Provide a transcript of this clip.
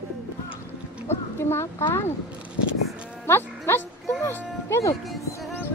Oh, dimakan. Mas, Mas, tuh Mas, lihat tuh.